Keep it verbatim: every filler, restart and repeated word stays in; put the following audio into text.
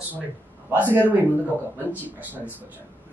వాసు గారు, మీ ముందుకు ఒక మంచి ప్రశ్న తీసుకొచ్చాను.